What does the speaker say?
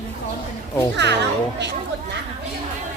โอ้โห แบงค์หมดนะ